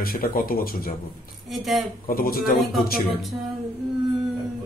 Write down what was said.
সেটা কত বছর যাবত? এটা কত বছর যাবত ভুগছিলেন? বছর?